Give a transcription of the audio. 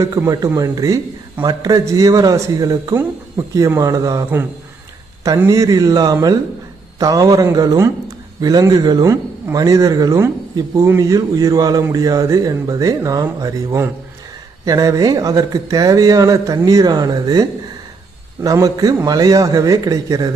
மட்டுமன்றி மற்ற ஜீவராசிகளுக்கும் முக்கியமானதாகும். தண்ணீர் இல்லாமல் தாவரங்களும் விலங்குகளும் மனிதர்களும் இப்பூமியில் உயிர் வாழ முடியாது என்பதை நாம் அறிவோம். எனவே அதற்கு தேவையான தண்ணீரானது நமக்கு மழையாகவே கிடைக்கிறது.